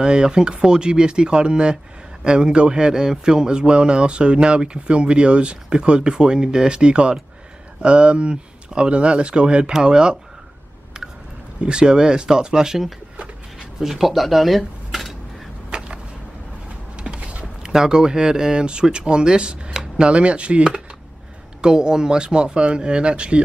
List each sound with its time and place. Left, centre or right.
0.0 s speech: centre
11.6 s speech: centre
15.7 s a sound: centre
17.0 s mechanisms: right
17.6 s speech: centre